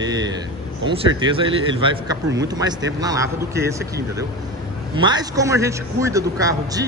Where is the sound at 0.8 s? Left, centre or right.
Centre.